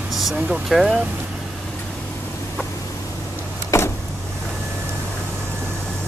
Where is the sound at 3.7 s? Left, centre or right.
Left.